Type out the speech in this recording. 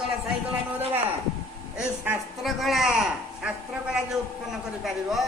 କଳା, ସାଇ କଳା ନୁହେଁ ବା, ଏ ଶାସ୍ତ୍ର କଳା। ଶାସ୍ତ୍ର କଳା ଯେ ଉତ୍ପନ୍ନ କରିପାରିବ।